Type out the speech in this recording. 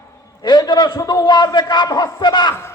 এই জন্য শুধু ওয়াজে কাম হচ্ছে না।